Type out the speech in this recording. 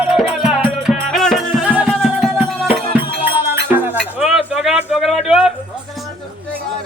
ఓ దొంగ దొంగ.